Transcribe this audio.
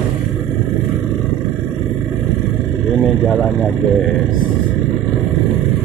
Ini jalannya guys.